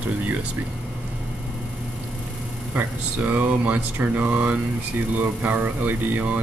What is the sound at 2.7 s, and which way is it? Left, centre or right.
Speech, right.